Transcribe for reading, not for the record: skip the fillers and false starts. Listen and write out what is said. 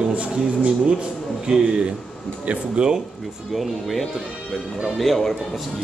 Uns 15 minutos, porque é fogão, meu fogão não aguenta, vai demorar meia hora para conseguir.